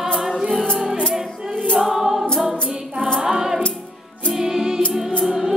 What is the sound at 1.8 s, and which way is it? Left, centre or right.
Choir, centre.